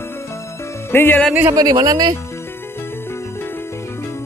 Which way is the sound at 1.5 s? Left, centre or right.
Right.